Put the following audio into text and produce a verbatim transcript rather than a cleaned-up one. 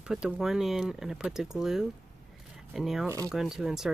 Put the one in and I put the glue, and now I'm going to insert.